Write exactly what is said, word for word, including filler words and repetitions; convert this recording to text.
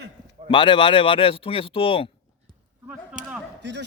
말해 말해 말해. 소통해 소통.